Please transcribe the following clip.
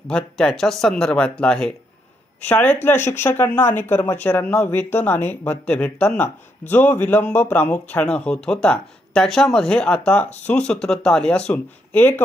भत्त्याच्या संदर्भातला आहे. शाळेतल्या शिक्षकांना आणि कर्मचाऱ्यांना वेतन आणि भत्ते भेटताना जो विलंब प्रामुख्यानं होत होता, त्याच्यामध्ये आता सुसूत्रता आली असून एक.